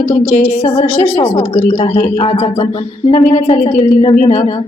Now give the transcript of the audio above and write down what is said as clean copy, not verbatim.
तुमचे सहर्ष स्वागत करीत आहे. आज आपण नवीन चालीतील नवीन.